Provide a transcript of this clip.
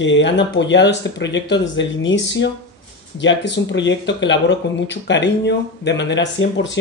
Que han apoyado este proyecto desde el inicio, ya que es un proyecto que elaboro con mucho cariño, de manera 100%